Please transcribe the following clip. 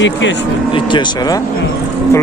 2 yashar. 2 yashar, ha?